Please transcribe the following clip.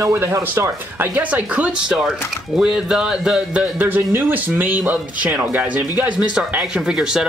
Know where the hell to start. I guess I could start with there's a newest meme of the channel, guys, and if you guys missed our action figure setup